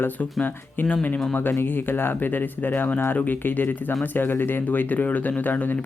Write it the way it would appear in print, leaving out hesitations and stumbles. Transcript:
ಸೂಕ್ಷ್ಮ. ಇನ್ನೊಮ್ಮೆ ನಿಮ್ಮ ಮಗನಿಗೆ ಹೀಗೆಲ್ಲ ಬೆದರಿಸಿದರೆ ಅವನ ಆರೋಗ್ಯಕ್ಕೆ ಇದೇ ರೀತಿ ಸಮಸ್ಯೆ ಆಗಲಿದೆ ಎಂದು ವೈದ್ಯರು ಹೇಳುವುದನ್ನು ತಾಂಡು.